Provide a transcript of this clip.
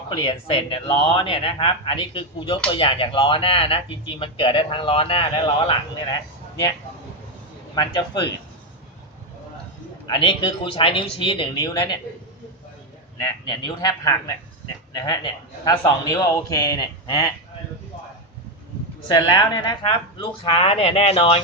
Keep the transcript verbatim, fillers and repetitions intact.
เปลี่ยนเสร็จเนี่ยล้อเนี่ยนะครับ อันนี้คือครูยกตัวอย่างจากล้อหน้านะ จริงๆมันเกิดได้ทั้งล้อหน้าและล้อหลังเนี่ยนะเนี่ย มันจะฝืด อันนี้คือครูใช้นิ้วชี้หนึ่งนิ้วนะเนี่ย เนี่ยเนี่ยนิ้วแทบหักเนี่ยเนี่ยนะฮะเนี่ยถ้าสองนิ้วโอเคเนี่ยนะฮะ เสร็จแล้วเนี่ยนะครับ ลูกค้าเนี่ยแน่นอน